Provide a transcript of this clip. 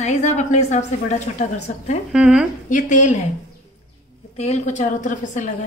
Size आप अपने हिसाब से बड़ा छोटा कर सकते हैं। ये तेल है, तेल को चारों तरफ ऐसे लगा।